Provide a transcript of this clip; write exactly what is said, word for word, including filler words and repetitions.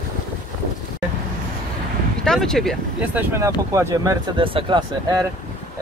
Witamy Ciebie. Jesteśmy na pokładzie Mercedesa klasy R.